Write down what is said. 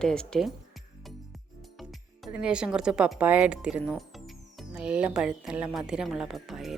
Taste. അതിനുശേഷം കുറച്ച് പപ്പായ എടുത്തിരുന്നു. നല്ല പഴുത്ത നല്ല മധുരമുള്ള പപ്പായ.